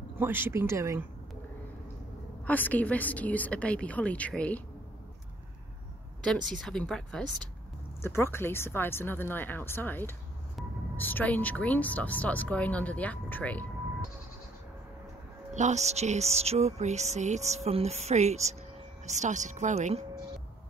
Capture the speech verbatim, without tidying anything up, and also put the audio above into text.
What has she been doing? Husky rescues a baby holly tree. Dempsey's having breakfast. The broccoli survives another night outside. Strange green stuff starts growing under the apple tree. Last year's strawberry seeds from the fruit have started growing.